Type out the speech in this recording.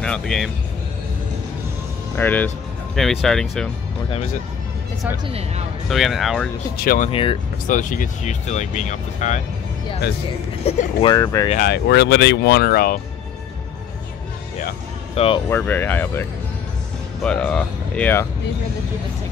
Now at the game. There it is. It's gonna be starting soon. What time is it? It starts in an hour. So we got an hour just chilling here so that she gets used to like being up this high. Yeah, I'm scared. We're very high. We're literally one row. Yeah. So we're very high up there. But yeah. These were the cheapest tickets.